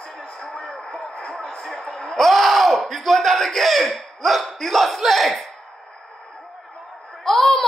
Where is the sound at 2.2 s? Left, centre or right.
Centre.